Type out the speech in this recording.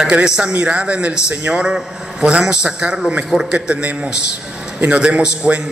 Que de esa mirada en el Señor podamos sacar lo mejor que tenemos y nos demos cuenta.